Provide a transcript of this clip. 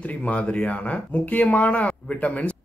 மாதிரியான முக்கியமான விட்டமின்ஸ்.